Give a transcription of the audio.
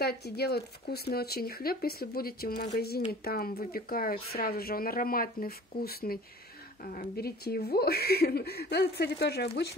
Кстати, делают вкусный очень хлеб. Если будете в магазине, там выпекают сразу же, он ароматный, вкусный. Берите его. Ну, это, кстати, тоже обычный.